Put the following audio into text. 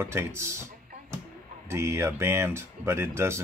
Rotates the band, but it doesn't.